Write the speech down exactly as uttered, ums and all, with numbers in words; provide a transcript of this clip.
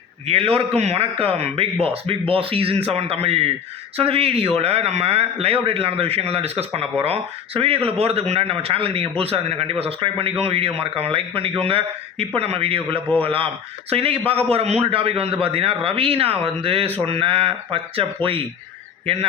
எல்லோருக்கும் வணக்கம். Bigg Boss Bigg Boss season seven Tamil. So அந்த வீடியோவில் நம்ம லைவ் அப்டேட்டில் நடந்த விஷயங்கள் தான் டிஸ்கஸ் பண்ண போகிறோம். ஸோ வீடியோக்குள்ளே போகிறதுக்கு முன்னாடி நம்ம சேனலுக்கு நீங்கள் புதுசாக இருந்தீங்கன்னா கண்டிப்பாக சப்ஸ்கிரைப் பண்ணிக்கோங்க. வீடியோ மறக்காம லைக் பண்ணிக்கோங்க. இப்போ நம்ம வீடியோக்குள்ளே போகலாம். ஸோ இன்றைக்கி பார்க்க போகிற மூணு டாபிக் வந்து பார்த்தீங்கன்னா, ரவீனா வந்து சொன்ன பச்சை பொய் என்ன?